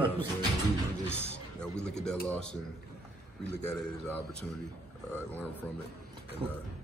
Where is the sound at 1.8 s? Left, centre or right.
Centre.